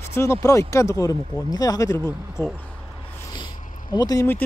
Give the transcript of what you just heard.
普通のプラウ1回のところよりもこう2回はけてる分、こう表に向いて。